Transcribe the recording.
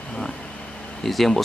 Thì riêng bộ.